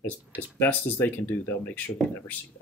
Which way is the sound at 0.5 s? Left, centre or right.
Left.